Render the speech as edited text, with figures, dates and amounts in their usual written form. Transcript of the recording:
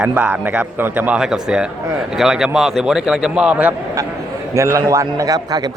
นบาทนะครับกำลังจะมอบให้กับเสียกำลังจะมอบเสียโบ๊ทนี่กำลังจะมอบนะครับ เงินรางวัลนะครับค่าเข็ม